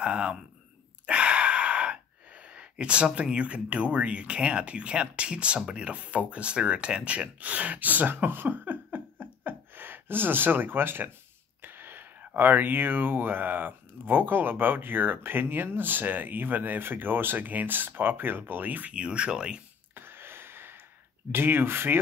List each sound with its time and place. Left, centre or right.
0.0 s speech: centre
20.0 s a sound: right
21.3 s speech: right